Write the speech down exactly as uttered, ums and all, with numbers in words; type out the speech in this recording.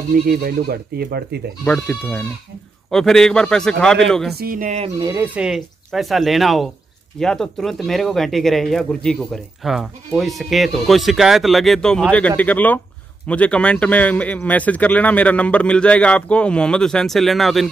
आदमी की वैल्यू घटती है, बढ़ती तो है। बढ़ती तो है नहीं। और फिर एक बार पैसे खा भी लोगे। किसी ने मेरे से पैसा लेना हो या तो तुरंत मेरे को घंटी करे या गुरुजी को करे। हाँ, कोई शिकायत हो, कोई शिकायत लगे तो मुझे घंटी कर लो, मुझे कमेंट में मैसेज कर लेना, मेरा नंबर मिल जाएगा आपको। मोहम्मद हुसैन से लेना हो तो।